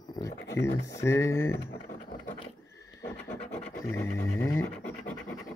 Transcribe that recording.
15.